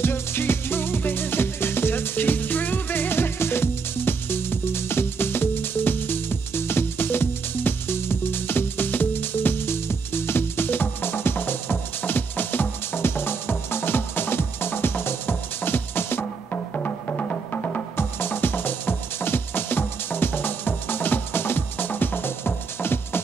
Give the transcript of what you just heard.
Just keep moving, just keep grooving.